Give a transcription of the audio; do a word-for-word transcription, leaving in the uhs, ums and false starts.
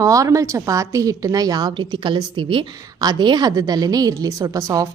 Normal chapati ಹಿಟ್ಟನ್ನ ಯಾವ ರೀತಿ ಕಲಿಸ್ತೀವಿ ಅದೇ ಹದದಲ್ಲೇ ಇರಲಿ, ಸ್ವಲ್ಪ ಸಾಫ್ಟ್.